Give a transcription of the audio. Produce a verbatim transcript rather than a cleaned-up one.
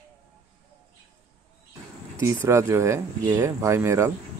तीसरा जो है ये है भाई मेरल।